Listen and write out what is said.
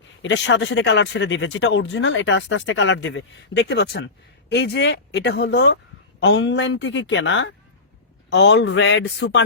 এটার সাথে সাথে কালার ছেড়ে দিবে। যেটা অরিজিনাল এটা আস্তে আস্তে কালার দিবে। দেখতে পাচ্ছেন, এই যে এটা হলো অনলাইন থেকে কেনা all red super.